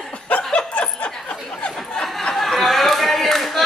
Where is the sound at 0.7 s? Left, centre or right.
Left.